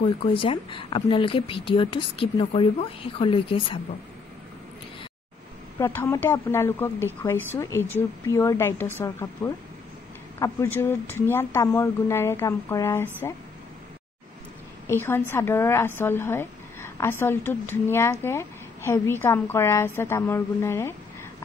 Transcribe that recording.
কৈ কৈ যাম, আপোনালোকে ভিডিঅ'টো স্কিপ নকৰিব, শেষলৈকে চাব। প্ৰথমতে আপোনালোকক দেখুৱাইছোঁ এইযোৰ পিয়'ৰ ডাইটছৰ কাপোৰ। কাপোৰযোৰত ধুনীয়া তামৰ গুণাৰে কাম কৰা আছে। এইখন চাদৰৰ আঁচল হয়। আঁচলটোত ধুনীয়াকৈ হেভি কাম কৰা আছে তামৰ গুণাৰে।